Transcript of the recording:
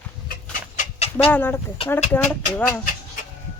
വാ, നടക്ക് നടക്ക് നടക്ക്, വാ.